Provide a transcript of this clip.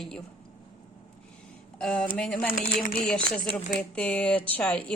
У мене є мрія ще зробити чай.